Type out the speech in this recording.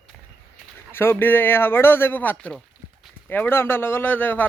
সব এ হবড়ও যাইব পাত্র, এবারও আমরা লগে লগে যাইব।